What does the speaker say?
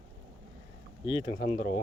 이 등산로로.